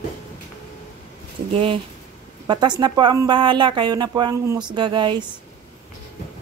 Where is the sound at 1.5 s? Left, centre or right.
Right.